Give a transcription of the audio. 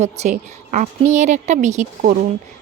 হচ্ছে। আপনি এর একটা বিহিত করুন।